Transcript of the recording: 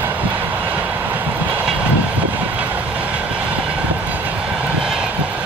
(no speech)